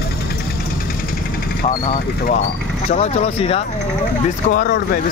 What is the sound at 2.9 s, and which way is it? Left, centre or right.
Speech, left.